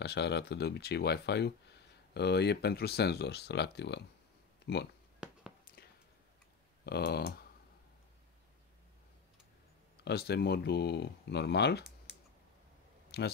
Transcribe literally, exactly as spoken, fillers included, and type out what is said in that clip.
Așa arată de obicei Wi-Fi-ul. E pentru senzor, să-l activăm. Bun. Asta e modul normal.